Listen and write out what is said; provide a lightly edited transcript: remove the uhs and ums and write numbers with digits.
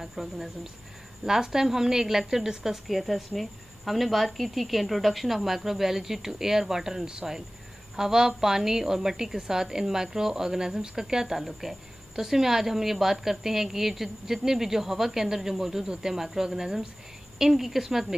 Microorganisms. Last time हमने एक lecture discuss किया था, इसमें हमने बात की थी कि introduction of microbiology to air, water and soil, हवा, पानी और मिट्टी के साथ इन माइक्रो ऑर्गेनिजम्स का क्या ताल्लुक है। तो उसी में आज हम ये बात करते हैं कि ये जितने भी जो हवा के अंदर जो मौजूद होते हैं माइक्रो ऑर्गेनिजम्स, इनकी किस्मत में।